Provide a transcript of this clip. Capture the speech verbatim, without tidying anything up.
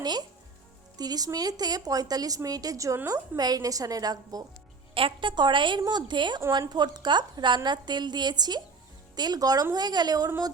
তিরিশ মিনিট থেকে পঁয়তাল্লিশ মিনিটের জন্য ম্যারিনেশানে রাখবো। একটা কড়াইয়ের মধ্যে one fourth cup রান্নার তেল দিয়েছি। তেল গরম হয়ে গেলে ওর মধ্যে।